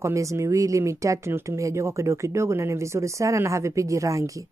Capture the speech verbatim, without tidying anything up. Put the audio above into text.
Kwa miezi miwili mitatu ni utumiaji wako kidogo kidogo, na ni vizuri sana na havipigi rangi.